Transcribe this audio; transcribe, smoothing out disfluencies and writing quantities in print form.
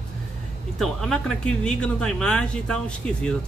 Então, a máquina aqui liga, não dá imagem e tá um esquisito.